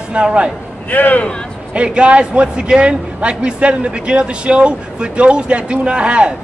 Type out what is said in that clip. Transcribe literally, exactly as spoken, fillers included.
Not right. No. Hey guys, once again, like we said in the beginning of the show, for those that do not have.